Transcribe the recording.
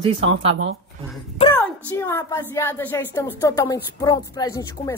Tá bom? Prontinho, rapaziada, já estamos totalmente prontos pra gente começar.